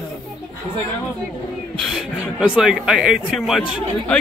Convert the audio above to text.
He's like, I was like, I ate too much. I